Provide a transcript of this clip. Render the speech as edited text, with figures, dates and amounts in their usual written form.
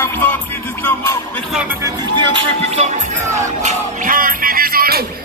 Fuck bitches no more. And some of bitches still gripping, so turn niggas on.